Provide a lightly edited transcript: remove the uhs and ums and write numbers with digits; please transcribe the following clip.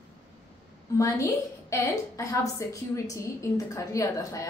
money and I have security in the career that I